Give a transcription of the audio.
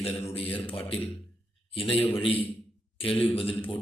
ஏற்பாட்டில் இணைய வழி கேள்வி பதில் போட்டி.